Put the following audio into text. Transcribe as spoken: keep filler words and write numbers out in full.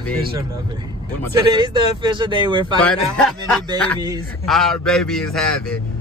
Official number. Today's the official day we're finding out how many babies our baby is having.